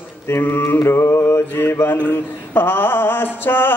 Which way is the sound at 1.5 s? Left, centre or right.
Left.